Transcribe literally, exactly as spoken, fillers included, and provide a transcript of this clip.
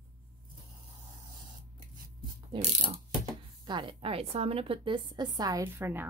There we go. Got it. All right, so I'm gonna put this aside for now.